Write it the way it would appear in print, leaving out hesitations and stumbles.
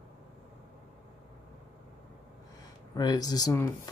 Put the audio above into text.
Right, is this one?